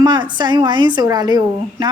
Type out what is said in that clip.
မစိုင်းဝိုင်းဆိုတာလေးကိုနား